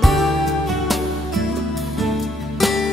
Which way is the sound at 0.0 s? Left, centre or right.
Centre.